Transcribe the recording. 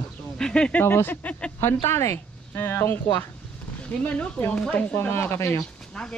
Tapos, 很大嘞，冬瓜。你们如果 Yung 冬瓜mga kapengyo. 拿给。